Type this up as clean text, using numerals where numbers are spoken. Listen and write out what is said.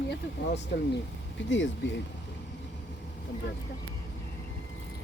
А остальні? Піди збігай купи. Там рядом.